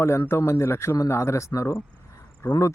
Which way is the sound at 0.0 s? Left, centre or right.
Left.